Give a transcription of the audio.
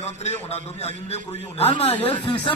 Rentré, on a dormi à Nimle. Alma ye fi.